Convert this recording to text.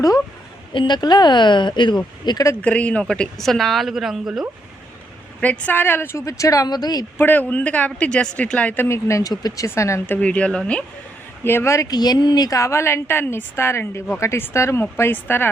ఇందకలా ఇదిగో ఇక్కడ గ్రీన్ ఒకటి. సో 4 రంగులు. ప్రతిసారి అలా చూపించడం అవ్వదు, ఇప్పుడే ఉంది కాబట్టి జస్ట్ ఇట్లా అయితే మీకు నేను చూపించేసాను అంత వీడియోలోని. ఎవరికి ఎన్ని కావాలంటే అన్ని ఇస్తారండి. ఒకటి ఇస్తారు, 30 ఇస్తారు.